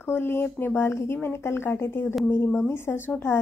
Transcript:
खोल लिए अपने बाल क्योंकि मैंने कल काटे थे। उधर मेरी मम्मी सरसों उठा।